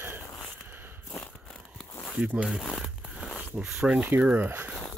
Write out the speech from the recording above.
Give my little friend here a